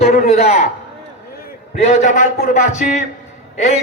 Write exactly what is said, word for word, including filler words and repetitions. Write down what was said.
তরুণেরা। প্রিয় জামালপুরবাসী, এই।